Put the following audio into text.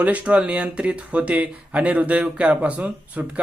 Cholesterol नियंत्रित होते आणि हृदयविकारापासून सुटका.